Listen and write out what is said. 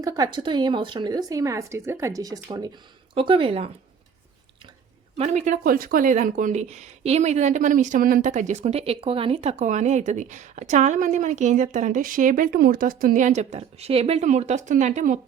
ఇంకా ఖర్చుతో ఏం అవసరం లేదు, సేమ్ యాజ్ టీజ్గా కట్ చేసేసుకోండి. ఒకవేళ మనం ఇక్కడ కొలుచుకోలేదనుకోండి, ఏమవుతుందంటే మనం ఇష్టమున్నంత కట్ చేసుకుంటే ఎక్కువ కానీ తక్కువ కానీ అవుతుంది. చాలామంది మనకి ఏం చెప్తారంటే షే బెల్ట్ ముడతొస్తుంది అని చెప్తారు. షే బెల్ట్ ముడతొస్తుంది అంటే మొత్తం